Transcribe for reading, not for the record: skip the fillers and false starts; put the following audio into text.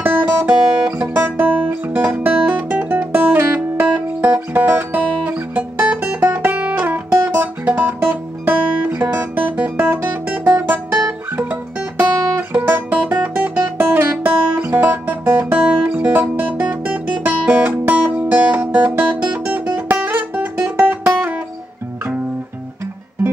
(no speech)